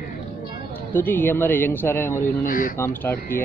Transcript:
तो जी ये हमारे यंग सर हैं और इन्होंने ये काम स्टार्ट किया।